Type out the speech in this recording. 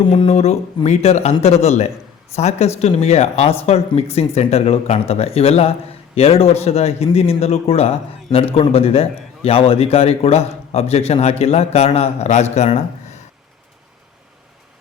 300 metre ಅಂತರದಲ್ಲೇ ಸಾಕಷ್ಟು ನಿಮಗೆ asphalt mixing ಸೆಂಟರ್ಗಳು ಕಾಣ್ತವೆ. ಇವೆಲ್ಲ 2 ವರ್ಷದ ಹಿಂದಿನಿಂದಲೂ ಕೂಡ ನಡೆದುಕೊಂಡು ಬಂದಿದೆ. ಯಾವ ಅಧಿಕಾರಿ ಕೂಡ ಅಬ್ಜೆಕ್ಷನ್ ಹಾಕಿಲ್ಲ. ಕಾರಣ ರಾಜಕಾರಣ.